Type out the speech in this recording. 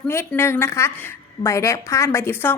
นิดนึงนะคะ ใบแรกผ่านใบที่สอง